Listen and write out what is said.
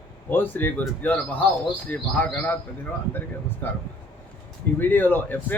ఓం శ్రీ గురుభ్యో నమః. ఓం శ్రీ మహాగణాధిపతి నమః. అందరికీ నమస్కారం. ఈ వీడియోలో ఏప్రిల్